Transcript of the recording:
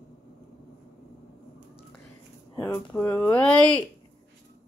I'm gonna put it right.